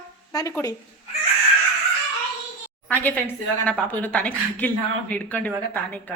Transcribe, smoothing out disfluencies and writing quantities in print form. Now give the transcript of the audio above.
Tonic ಕುಡಿ. ಹಾಗೆ friends, ಇವಾಗ ನಾ ಪಾಪು ಇನ್ನೂ ಟಾನಿಕ್ ಹಾಕಿಲ್ಲ, ಅವ್ನು ಹಿಡ್ಕೊಂಡು ಇವಾಗ ಟಾನಿಕ್.